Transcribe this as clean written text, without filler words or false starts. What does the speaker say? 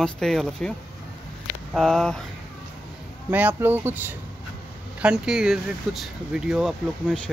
नमस्ते all of you. मैं आप लोगों को कुछ ठंड के रिलेटेड कुछ वीडियो आप लोगों को मैं शेयर।